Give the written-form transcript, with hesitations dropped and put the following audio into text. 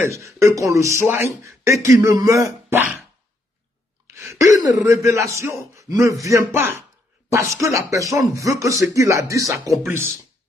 Et qu'on le soigne et qu'il ne meurt pas. Une révélation ne vient pas parce que la personne veut que ce qu'il a dit s'accomplisse.